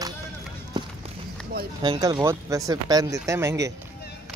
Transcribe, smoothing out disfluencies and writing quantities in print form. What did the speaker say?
Uncle बहुत वैसे pen देते हैं महंगे।